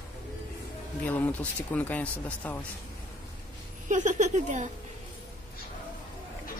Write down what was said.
Белому толстяку наконец-то досталось. Да.